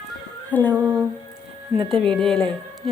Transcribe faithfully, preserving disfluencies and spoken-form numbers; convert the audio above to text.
Hello, ഇന്നത്തെ വീഡിയോയിലെ.